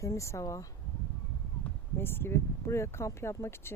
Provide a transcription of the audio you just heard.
Temiz hava. Mis gibi. Buraya kamp yapmak için.